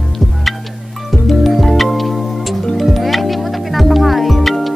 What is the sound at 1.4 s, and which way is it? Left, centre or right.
Music, centre.